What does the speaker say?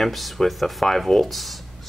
Amps with 5 volts.